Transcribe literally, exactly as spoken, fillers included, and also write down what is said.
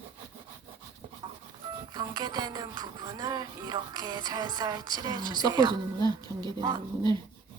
경계되는 부분을 이렇게 살살 아, 칠해주세요. 섞어주는구나. 경계되는 어. 부분을.